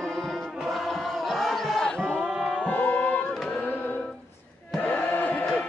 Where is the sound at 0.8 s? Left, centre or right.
Centre.